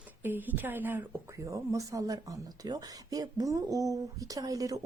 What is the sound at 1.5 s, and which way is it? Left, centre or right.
Speech, right.